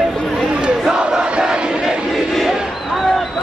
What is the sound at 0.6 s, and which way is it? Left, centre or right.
Crowd, right.